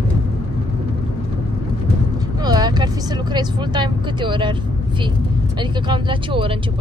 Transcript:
Nu, dacă ar fi să lucrezi full-time, câte ore ar fi? Adică cam de la ce oră începe?